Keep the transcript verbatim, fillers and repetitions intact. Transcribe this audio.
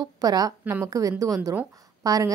சூப்பராக நமக்கு வெந்து வந்துடும். பாருங்கள்.